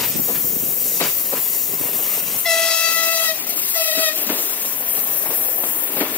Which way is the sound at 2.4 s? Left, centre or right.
Centre.